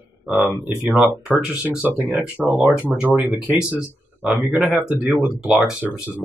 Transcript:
If you're not purchasing something extra, a large majority of the cases, you're going to have to deal with blocked services.